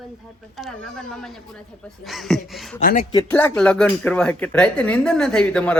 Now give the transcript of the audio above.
અને કેટલાક લગ્ન કરવા કે રાતે નીંદર ન થઈ તમારા.